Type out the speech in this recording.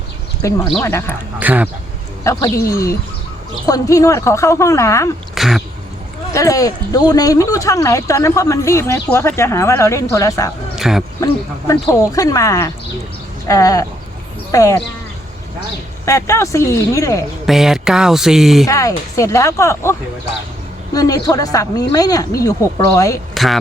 เป็นหมอนวดนะคะ ครับ แล้วพอดีคนที่นวดขอเข้าห้องน้ำ ครับ ก็เลยดูในไม่รู้ช่องไหน ตอนนั้นเพราะมันรีบไงกลัวเขาจะหาว่าเราเล่นโทรศัพท์ ครับ มันโผล่ขึ้นมา894นี่แหละ 894 ใช่ เสร็จแล้วก็โอ้เงินในโทรศัพท์มีไหมเนี่ย มีอยู่600 ครับ